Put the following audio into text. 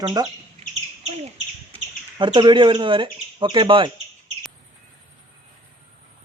ഉണ്ട്. അടുത്ത വീഡിയോ വരുന്നവരെ ഓക്കെ, ബായ്.